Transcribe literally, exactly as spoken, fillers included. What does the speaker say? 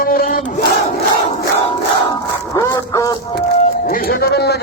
Good, good. Ngi.